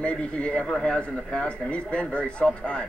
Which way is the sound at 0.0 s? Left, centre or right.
Left.